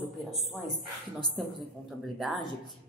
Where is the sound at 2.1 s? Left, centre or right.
Centre.